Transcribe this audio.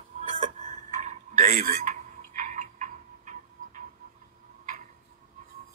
David.